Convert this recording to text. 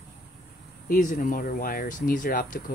These are the motor wires, and these are optical